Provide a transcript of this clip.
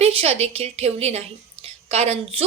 अपेक्षा देखील ठेवली नाही, कारण जो.